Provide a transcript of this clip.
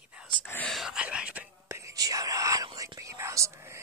Mouse. I like Pikachu. I don't like Mickey Mouse.